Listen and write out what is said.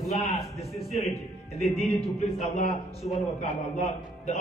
Ikhlas, the sincerity, and they did it to please Allah subhanahu wa ta'ala. Allah, the